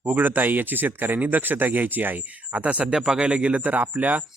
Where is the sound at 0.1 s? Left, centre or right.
Right.